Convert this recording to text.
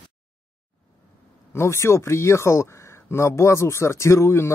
Ну все, приехал на базу, сортирую на